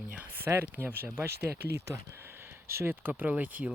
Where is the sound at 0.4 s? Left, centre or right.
Right.